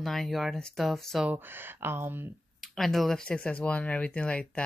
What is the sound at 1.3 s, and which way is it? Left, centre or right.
Speech, right.